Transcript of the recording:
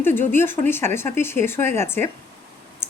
কিন্তু যদিও শনি 7.5 শেষ হয়ে গেছে।